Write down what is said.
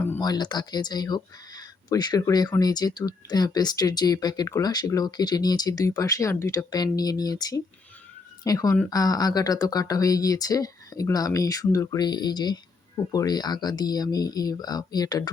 ময়লা থাকে, যাই হোক পরিষ্কার করে এখন এই যে টুথপেস্টের যে প্যাকেটগুলো সেগুলো কেটে নিয়েছি দুই পাশে, আর দুইটা প্যান নিয়ে নিয়েছি। এখন আগাটা তো কাটা হয়ে গিয়েছে, এগুলো আমি সুন্দর করে এই যে উপরে আগা দিয়ে আমি ইয়েটা।